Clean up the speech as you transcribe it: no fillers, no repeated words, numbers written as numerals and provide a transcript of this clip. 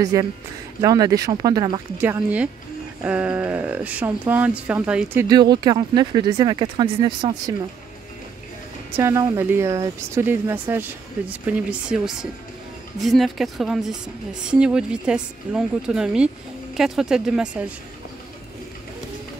Deuxième. Là, on a des shampoings de la marque Garnier. Shampoing, différentes variétés, 2,49 €, le deuxième à 99 centimes. Tiens, là, on a les pistolets de massage disponibles ici aussi. 19,90 €. Il y a 6 niveaux de vitesse, longue autonomie, 4 têtes de massage.